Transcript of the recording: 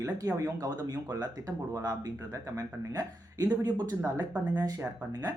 இலக்கியாவையும் கௌதமியும் கொல்ல திட்டம் போடுவாளா அப்படின்றத கமெண்ட் பண்ணுங்க. இந்த வீடியோ பிடிச்சிருந்தா லைக் பண்ணுங்க, ஷேர் பண்ணுங்க.